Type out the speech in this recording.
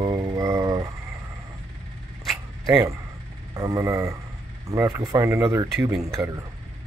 Damn, I'm gonna have to go find another tubing cutter.